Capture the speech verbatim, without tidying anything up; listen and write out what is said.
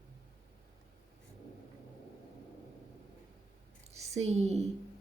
สี่